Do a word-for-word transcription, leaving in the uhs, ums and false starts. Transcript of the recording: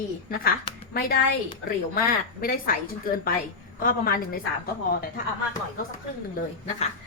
นะคะ ไม่ได้เหลวมาก ไม่ได้ใสจนเกินไป ก็ประมาณหนึ่งในสามก็พอ แต่ถ้าเอามากหน่อยก็สักครึ่งหนึ่งเลยนะคะ